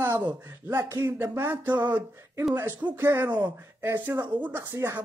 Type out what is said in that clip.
Laakiin dhammaantood in la isku keeno ee sida ugu dhaqsiyaha.